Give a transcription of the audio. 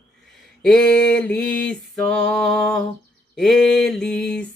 Ele só, ele.